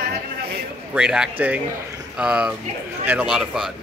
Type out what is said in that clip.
Great acting, and a lot of fun.